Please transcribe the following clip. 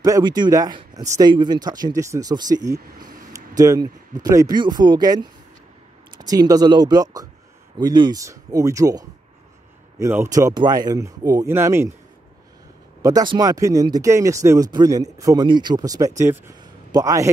Better we do that and stay within touching distance of City than we play beautiful again. Team does a low block, and we lose or we draw, you know, to a Brighton or, you know what I mean? But that's my opinion. The game yesterday was brilliant from a neutral perspective, but I hate